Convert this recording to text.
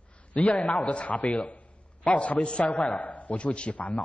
人家来拿我的茶杯了，把我茶杯摔坏了，我就会起烦恼。